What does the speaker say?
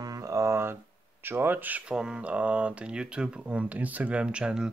George von den YouTube- und Instagram-Channel.